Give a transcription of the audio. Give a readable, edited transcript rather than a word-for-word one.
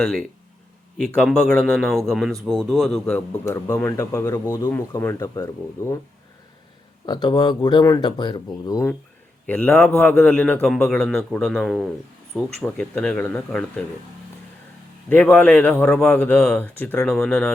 ಈ ಕಂಬಗಳನ್ನು ನಾವು ಗಮನಿಸಬಹುದು. ಅದು ಗರ್ಭಮಂಟಪವಿರಬಹುದು, ಮುಖಮಂಟಪ ಇರಬಹುದು ಅಥವಾ ಗುಡಮಂಟಪ ಇರಬಹುದು. ಎಲ್ಲ ಭಾಗದಲ್ಲಿನ ಕಂಬಗಳನ್ನು ಕೂಡ ನಾವು ಸೂಕ್ಷ್ಮ ಕೆತ್ತನೆಗಳನ್ನು ಕಾಣ್ತೇವೆ. ದೇವಾಲಯದ ಹೊರಭಾಗದ ಚಿತ್ರಣವನ್ನು.